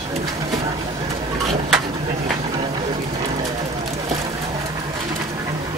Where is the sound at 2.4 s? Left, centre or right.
Centre.